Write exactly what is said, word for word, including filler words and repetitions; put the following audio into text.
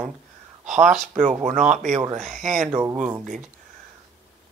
Hospitals will not be able to handle wounded.